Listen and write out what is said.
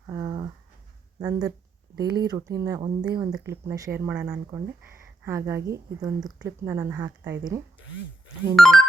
ನಂದು ಡೈಲಿ ರೊಟೀನ್ನ ಒಂದೇ ಒಂದು ಕ್ಲಿಪ್ನ ಶೇರ್ ಮಾಡೋಣ ಅಂದ್ಕೊಂಡೆ. ಹಾಗಾಗಿ ಇದೊಂದು ಕ್ಲಿಪ್ನ ನಾನು ಹಾಕ್ತಾಯಿದ್ದೀನಿ. ಏನಿಲ್ಲ.